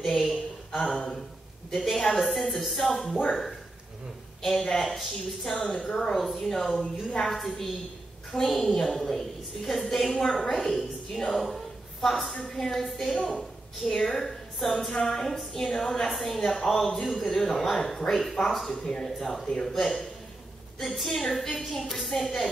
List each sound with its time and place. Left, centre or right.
0.0 s speech: centre
1.7 s a man's voice: centre
3.1 s speech: left
4.4 s a woman's voice: centre
10.2 s a woman's voice: centre
11.3 s a sound: centre
12.5 s a woman's voice: centre
19.0 s a man's voice: centre